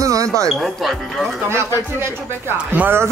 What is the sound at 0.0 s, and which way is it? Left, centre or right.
Music, right.